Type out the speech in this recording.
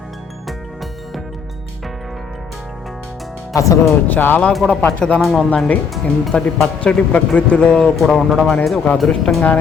అసలు చాలా కూడా పచ్చదనంగా ఉందండి. ఇంతటి పచ్చటి ప్రకృతిలో కూడా ఉండడం అనేది ఒక అదృష్టంగానే.